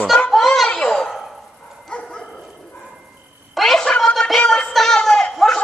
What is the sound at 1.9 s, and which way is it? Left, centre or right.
Dog, centre.